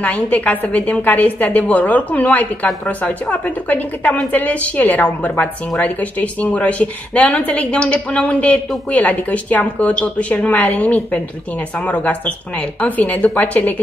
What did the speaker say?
Înainte ca să vedem care este adevărul. Oricum nu ai picat prost sau ceva, pentru că din câte am înțeles și el era un bărbat singur, adică și tu ești singură și... Dar eu nu înțeleg de unde până unde e tu cu el, adică știam că totuși el nu mai are nimic pentru tine sau mă rog, asta spune el. În fine, după acele